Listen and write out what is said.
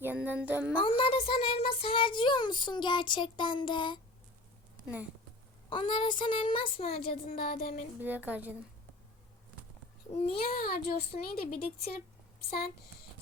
Yanından dönme. Onlara sen elmas harcıyor musun gerçekten de? Ne? Onlara sen elmas mı harcadın daha demin? Bilerek harcadım. Niye harcıyorsun? İyi de biriktirip sen.